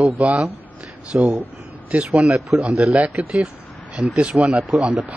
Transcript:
Valve. So this one I put on the negative and this one I put on the